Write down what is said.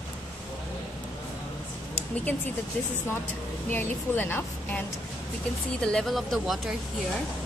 We can see that this is not nearly full enough, and we can see the level of the water here.